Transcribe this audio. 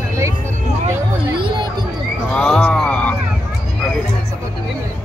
ఈ లైటింగ్. అది.